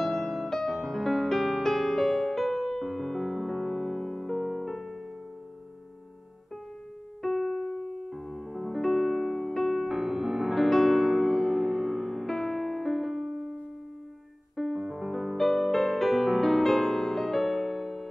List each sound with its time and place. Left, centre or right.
0.0 s music: centre
7.3 s piano: centre
8.1 s music: centre
8.7 s music: centre
9.8 s music: centre
10.5 s music: centre
13.3 s music: centre
14.8 s music: centre